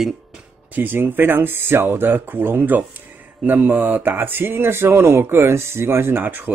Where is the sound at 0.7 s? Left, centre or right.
Right.